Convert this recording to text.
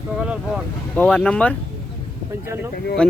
Pawar. Pawar. Number? 95.